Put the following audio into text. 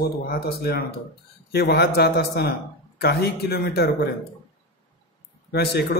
वाहत असल्यानंतर हे वाहत जात असताना काही किलोमीटरपर्यंत किंवा शेकडो.